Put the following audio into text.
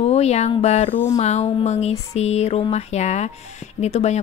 Yang baru mau mengisi rumah ya. Ini tuh banyak.